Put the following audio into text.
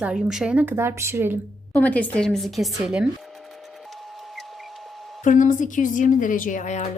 Yumuşayana kadar pişirelim. Domateslerimizi keselim. Fırınımızı 220 dereceye ayarladık.